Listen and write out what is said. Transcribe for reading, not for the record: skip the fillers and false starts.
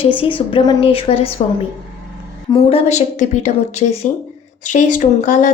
వచ్చేసి సుబ్రహ్మణ్యేశ్వర స్వామి. మూడవ శక్తిపీఠం వచ్చేసి శ్రీ శృంఖలా.